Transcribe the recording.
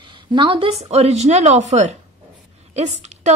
Now this original offer is